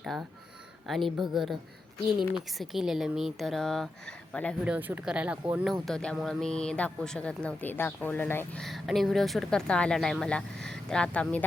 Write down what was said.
आणि भगर तिन्ही मिक्स केलेलं मी. तर मला व्हिडिओ शूट करायला कोण नव्हतं, त्यामुळं मी दाखवू शकत नव्हते, दाखवलं नाही आणि व्हिडिओ शूट करता आला नाही मला. तर आता मी.